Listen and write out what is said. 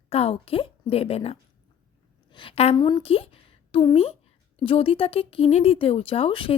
কাউকে দেবে না। এমনকি তুমি যদি তাকে কিনে দিতেও চাও, সে